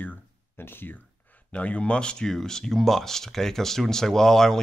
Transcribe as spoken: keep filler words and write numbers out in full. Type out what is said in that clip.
Here and here. Now you must use, you must, okay, because students say, well, I only